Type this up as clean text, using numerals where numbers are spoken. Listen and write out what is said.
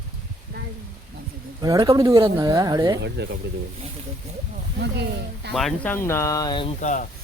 हडे कपडे धुवत ना हडे. हडे कपडे धुवून माणसांक ना हेंका.